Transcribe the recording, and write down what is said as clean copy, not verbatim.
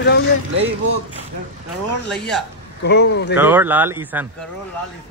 नहीं वो करोड़ लैया, करोड़ लाल ईसन, करोड़ लाल।